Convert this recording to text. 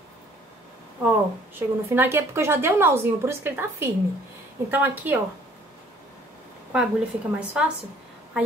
Ó, chegou no final aqui é porque eu já dei um nozinho, por isso que ele tá firme. Então, aqui, ó, com a agulha fica mais fácil. Aí,